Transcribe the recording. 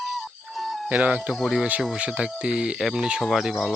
এরকম একটা পরিবেশে বসে থাকতে এমনি সবারই ভালো।